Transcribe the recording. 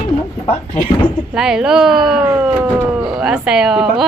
Lại lô à sao.